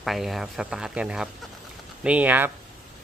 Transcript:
ไปครับสตาร์ทกันครับ นี่ครับ